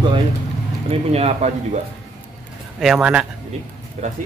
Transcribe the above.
Ini punya Pak Haji juga. Yang mana? Ini garasi.